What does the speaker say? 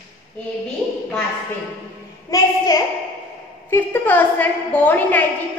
A.B. Vajpayee. Next, fifth person born in 19.